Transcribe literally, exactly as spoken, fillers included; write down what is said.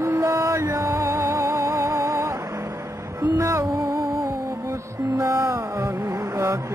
Laya, naubos na ang aking.